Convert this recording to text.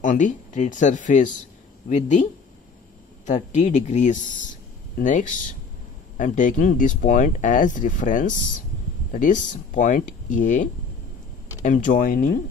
On the red surface with the 30 degrees. Next, I am taking this point as reference, that is point A. I am joining.